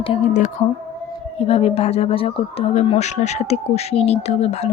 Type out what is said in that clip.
এটাকে দেখো, এভাবে ভাজা ভাজা করতে হবে, মশলার সাথে কষিয়ে নিতে হবে ভালো।